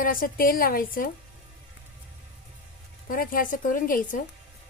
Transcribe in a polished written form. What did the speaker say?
तर असं तेल लावायचं, परत हे असं करून घ्यायचं.